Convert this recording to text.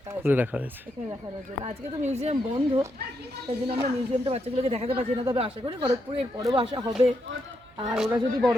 খুলে রাখা হয়েছে এখানে দেখানোর জন্য। আজকে তো মিউজিয়াম বন্ধ, তাই জন্য আমরা মিউজিয়ামটা বাচ্চাগুলোকে দেখাতে পারছি না। তবে আশা করি খড়গপুরে এর পরেও আসা হবে। আর ওরা যদি বড়